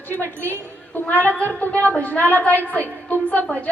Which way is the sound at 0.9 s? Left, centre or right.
Left.